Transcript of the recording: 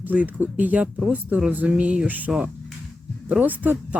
Плитку. І я просто розумію, що просто так.